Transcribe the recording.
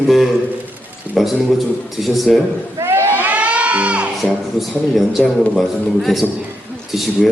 네, 맛있는 거 좀 드셨어요? 네, 이제 앞으로 3일 연장으로 맛있는 거 계속 드시고요.